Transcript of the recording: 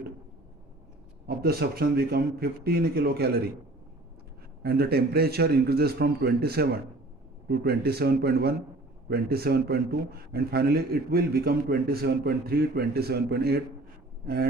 Of the substance become 15 kilocalorie and the temperature increases from 27 to 27.1, 27.2, and finally it will become 27.3, 27.8 and.